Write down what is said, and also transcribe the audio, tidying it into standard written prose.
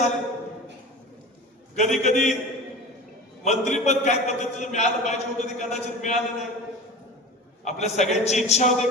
झाले. कधी कधी मंत्रीपद काय पद्धतीचं मिळालं पाहिजे होतं, ते कदाचित मिळालं नाही. आपल्या सगळ्यांची इच्छा होती.